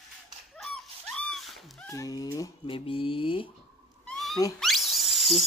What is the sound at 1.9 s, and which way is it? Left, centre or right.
Speech, centre.